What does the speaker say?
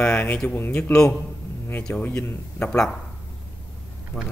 Và ngay chỗ quận Nhất luôn, ngay chỗ Dinh Độc Lập.